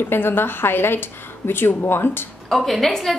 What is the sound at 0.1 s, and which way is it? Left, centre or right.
A woman's voice, left.